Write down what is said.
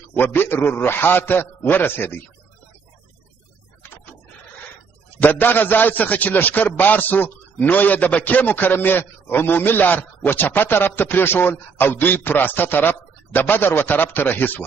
و بئر الرحا ته ورسېدی. د دغه ځای څخه چې لښکر بار سو، نو یې د مکې مکرمې عمومي لار و چپه طرف ته پرېښول او دوی پر راسته طرف د بدر و طرف ته رهي سوه.